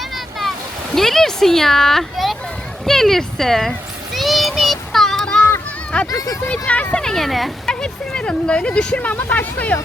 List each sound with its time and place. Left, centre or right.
0.9 s a child's voice: centre
2.8 s a sound: centre
6.1 s speech: left
6.5 s speech: left
7.0 s speech: centre
7.7 s speech: centre